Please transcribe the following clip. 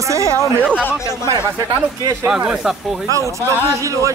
100 real, meu. Mas vai acertar no queixo, hein, Pagou essa porra aí. Ah, o último é o Virgílio hoje.